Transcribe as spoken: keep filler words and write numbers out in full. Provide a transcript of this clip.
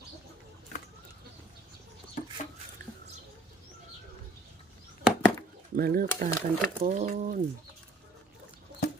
มาเลือกปลากันทุกคน